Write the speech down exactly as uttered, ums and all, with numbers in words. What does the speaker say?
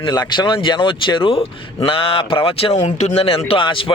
లక్షల మంది జనం వచ్చారు, నా ప్రవచనం ఉంటుందని ఎంతో ఆశప.